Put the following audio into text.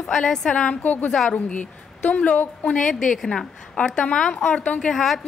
अलैहिस्सलाम को गुजारूंगी, तुम लोग उन्हें देखना। और तमाम औरतों के हाथ।